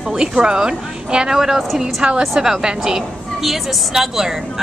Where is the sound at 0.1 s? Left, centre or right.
Right.